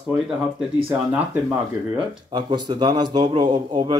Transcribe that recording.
Heute habt ihr diese Anathema gehört. Ako ste danas dobro.